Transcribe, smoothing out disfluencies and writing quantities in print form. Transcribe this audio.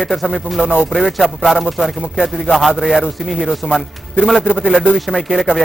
Theatre సమీపంలో ఉన్న ఓ private shop ప్రారంభోత్సవానికి ముఖ్య అతిథిగా హాజరయ్యారు సినీ హీరో సుమన్. తిరుమల తిరుపతి లడ్డూ విషయమై కీలక.